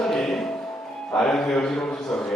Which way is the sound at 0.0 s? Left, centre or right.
Centre.